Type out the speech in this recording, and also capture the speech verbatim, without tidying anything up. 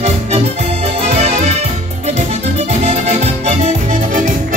(no speech)